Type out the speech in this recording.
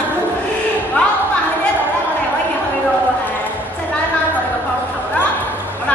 好，咁啊喺呢一度咧，我哋可以去到即係拉拉我哋個膊頭啦。好啦。